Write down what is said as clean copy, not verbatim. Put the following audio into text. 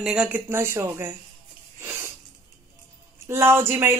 का कितना शौक है। लाओ जी, मैं।